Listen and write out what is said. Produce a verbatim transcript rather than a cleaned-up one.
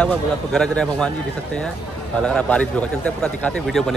हुआ, आपको गरज रहे हैं भगवान जी, देख सकते हैं। और लग रहा है बारिश भी होगा। चलते हैं पूरा दिखाते हैं, वीडियो बने।